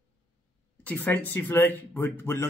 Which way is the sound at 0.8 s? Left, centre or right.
Left.